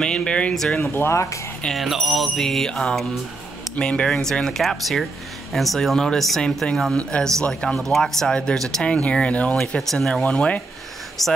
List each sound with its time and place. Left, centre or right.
0.0 s speech: centre
0.9 s speech: left
1.8 s music: centre
3.7 s speech: centre
4.1 s music: centre
6.4 s speech: centre
9.8 s speech: centre
11.2 s music: centre